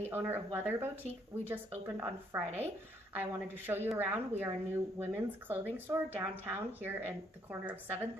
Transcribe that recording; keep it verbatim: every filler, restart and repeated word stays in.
The owner of Weather Boutique. We just opened on Friday. I wanted to show you around. We are a new women's clothing store downtown here in the corner of seventh.